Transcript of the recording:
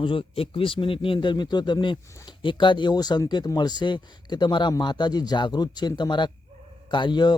છો. 21 મિનિટની અંદર મિત્રો, તમને એકાદ એવો સંકેત મળશે કે તમારા માતાજી જાગૃત છે અને તમારા કાર્ય.